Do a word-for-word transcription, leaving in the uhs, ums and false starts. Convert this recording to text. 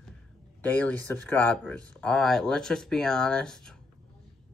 Daily subscribers. Alright, let's just be honest.